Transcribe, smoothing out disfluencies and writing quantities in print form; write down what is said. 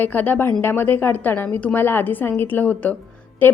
एखाद्या भांड्यामध्ये काढताना मी तुम्हाला आधी सांगितलं होतं ते.